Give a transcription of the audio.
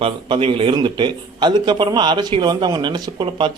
பதவியில் இருந்துட்டு அதுக்கப்புறமா அரசியலை வந்து அவங்க நினச்சி கூட பார்த்து.